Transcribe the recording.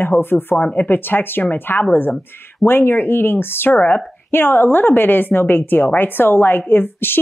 Whole food form, it protects your metabolism. When you're eating syrup, you know, a little bit is no big deal, right? So like if she